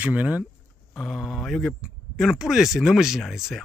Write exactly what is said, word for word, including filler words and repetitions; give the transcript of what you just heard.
보시면은 어, 여기 이거는 부러져 있어요. 넘어지진 않았어요.